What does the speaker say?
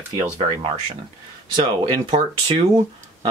It feels very Martian. So, in part two,